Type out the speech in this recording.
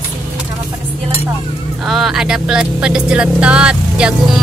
Sama pedes jeletot. Oh, ada pedes jeletot, jagung.